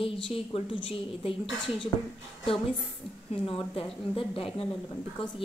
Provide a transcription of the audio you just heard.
Aij equal to J, the interchangeable term is not there in the diagonal element because